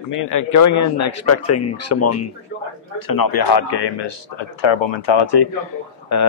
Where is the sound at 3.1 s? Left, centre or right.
Left.